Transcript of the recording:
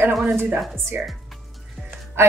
I don't want to do that this year. I